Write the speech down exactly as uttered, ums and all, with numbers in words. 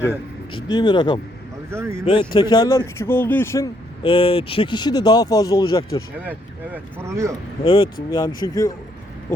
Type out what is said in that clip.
Evet. Ciddi bir rakam. Tabii canım, yirmi beş Ve tekerler küçük olduğu için e, çekişi de daha fazla olacaktır. Evet, evet, fırlıyor. Evet, yani çünkü.